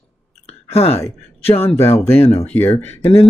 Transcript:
Hi, John Valvano here, and in